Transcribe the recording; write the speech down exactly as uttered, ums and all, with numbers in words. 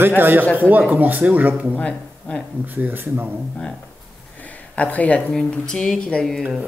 Vraie carrière pro a commencé au Japon. Ouais, ouais. Donc c'est assez marrant. Ouais. Après, il a tenu une boutique, il a eu.